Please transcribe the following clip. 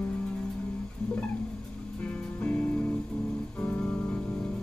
(no speech)